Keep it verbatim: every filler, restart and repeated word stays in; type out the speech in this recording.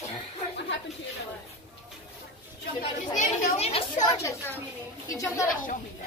What happened to your village? His name, his name is Sparta. He jumped out of.